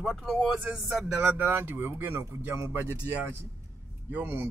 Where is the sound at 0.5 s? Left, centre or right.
Centre; by 2.9 s right.